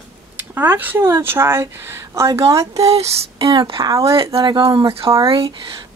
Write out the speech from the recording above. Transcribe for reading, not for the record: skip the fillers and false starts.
I actually want to try, I got this in a palette that I got on Mercari.